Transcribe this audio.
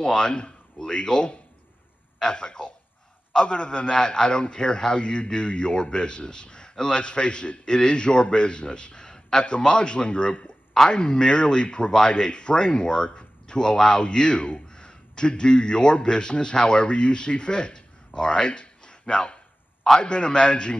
One, legal, ethical. Other than that, I don't care how you do your business. And let's face it, it is your business. At the Modulin Group, I merely provide a framework to allow you to do your business however you see fit. All right? Now, I've been a managing